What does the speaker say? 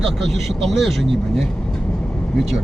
Jakaś jeszcze tam leży niby, nie? Wiecie, jak